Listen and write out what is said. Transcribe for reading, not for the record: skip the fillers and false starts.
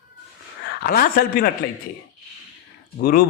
అలా సల్పినట్లయితే గురు.